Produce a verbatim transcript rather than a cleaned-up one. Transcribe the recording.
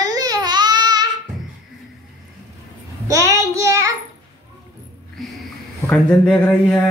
कंचन देख रही है।